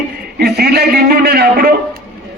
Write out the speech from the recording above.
ఈ స్ట్రీట్ లైట్లు ఇన్ని ఉండే అప్పుడు.